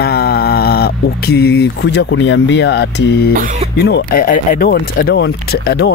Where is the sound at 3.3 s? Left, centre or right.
Right.